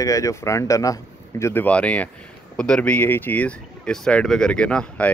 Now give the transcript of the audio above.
जो फ्रंट है ना, जो दीवारें हैं, उधर भी यही चीज़ इस साइड पे करके ना आए।